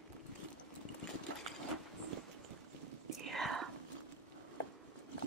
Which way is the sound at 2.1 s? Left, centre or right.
Right.